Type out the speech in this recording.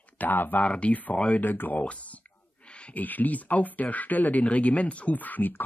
Da war die Freude groß. Ich ließ auf der Stelle den Regimentshufschmied